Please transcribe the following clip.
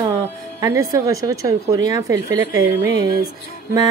و نصف قاشق چای‌خوری هم فلفل قرمز. من.